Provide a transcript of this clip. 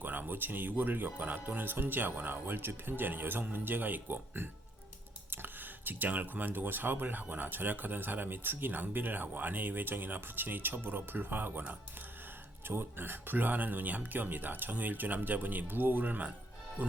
거나 모친의 유고를 겪거나 또는 손재하거나 월주 편재는 여성 문제가 있고 직장을 그만두고 사업을 하거나 절약하던 사람이 투기 낭비를 하고 아내의 외정이나 부친의 처부로 불화하거나 불화하는 운이 함께 옵니다. 정유일주 남자분이 무오운을